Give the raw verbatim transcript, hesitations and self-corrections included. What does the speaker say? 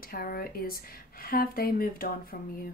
Tarot is, have they moved on from you?